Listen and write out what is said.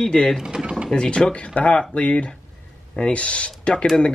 He did is he took the hot lead and he stuck it in the